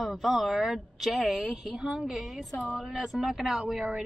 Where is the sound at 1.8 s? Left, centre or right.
Centre.